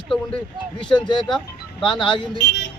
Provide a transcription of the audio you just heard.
ఉండి రిజిస్ట్రేషన్ చేయక దాన్ని ఆగింది.